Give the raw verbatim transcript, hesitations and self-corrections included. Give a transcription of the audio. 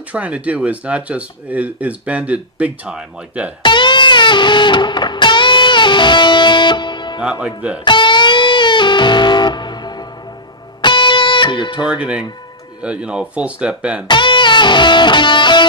Trying to do is not just is, is bend it big time like that. Not like this. So you're targeting, uh, you know, a full step bend.